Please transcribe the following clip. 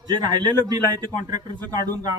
जे राहिलेलं बिल आहे ते कॉन्ट्रॅक्टरचं काढून.